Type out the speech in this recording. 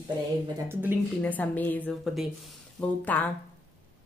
Breve, vai estar tudo limpinho nessa mesa, eu vou poder voltar.